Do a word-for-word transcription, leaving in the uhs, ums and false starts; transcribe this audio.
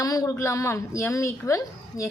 M கொடுக்கலாமா? M equal.